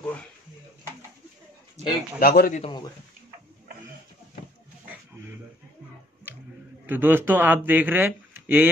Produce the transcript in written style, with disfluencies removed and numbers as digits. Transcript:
दाखव रे तिथं मोबाईल। तो दोस्तों, आप देख रहे हैं ये।